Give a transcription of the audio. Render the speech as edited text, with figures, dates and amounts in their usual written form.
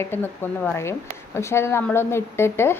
നിൽക്കുമെന്ന് പറയും. പക്ഷെ അത് നമ്മളൊന്ന് ഇട്ടിട്ട്